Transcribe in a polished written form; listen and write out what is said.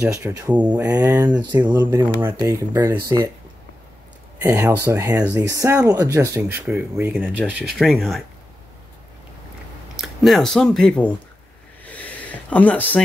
Adjuster tool, and let's see the little bitty one right there. You can barely see it. It also has the saddle adjusting screw where you can adjust your string height. Now, some people, I'm not saying